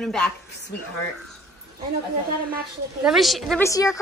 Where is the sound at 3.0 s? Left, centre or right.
Centre.